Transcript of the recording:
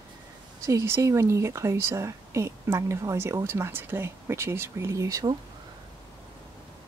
So you can see when you get closer it magnifies it automatically, which is really useful.